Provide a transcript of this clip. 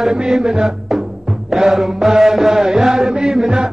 رميمنا، يا رمانة يا رميمنا.